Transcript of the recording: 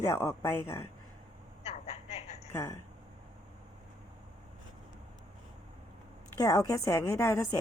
อย่าออกไปค่ะ จ้ะจ้ะได้ค่ะอาจารย์ ค่ะ แค่เอาแค่แสงให้ได้ถ้าแส